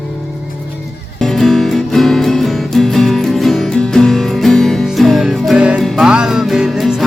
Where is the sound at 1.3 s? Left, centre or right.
Centre.